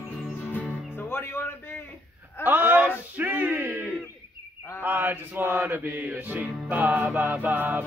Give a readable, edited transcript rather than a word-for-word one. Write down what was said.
So what do you want to be? A sheep! I just want to be a sheep. Ba ba ba.